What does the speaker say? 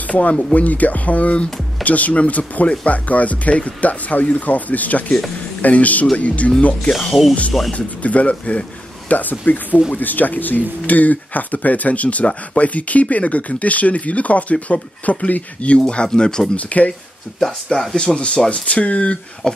Fine, but when you get home, just remember to pull it back, guys, okay? Because that's how you look after this jacket and ensure that you do not get holes starting to develop here. That's a big fault with this jacket, so you do have to pay attention to that. But if you keep it in a good condition, if you look after it properly, you will have no problems, okay? So that's that. This one's a size 2. I've